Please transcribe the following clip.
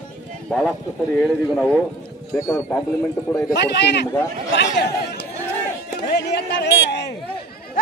ಬಹಳಷ್ಟು ಸರಿ ಹೇಳಿದೀವಿ ನಾವು, ಬೇಕಾದ್ರೆ ಕಾಂಪ್ಲಿಮೆಂಟ್ ಕೂಡ ಇದೆ ಕೊಡ್ತೀವಿ ನಿಮ್ಗೆ.